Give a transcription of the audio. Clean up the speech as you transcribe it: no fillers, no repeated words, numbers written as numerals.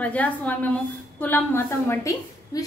ప్రజాస్వామ్యము, కులం, మతం వంటి.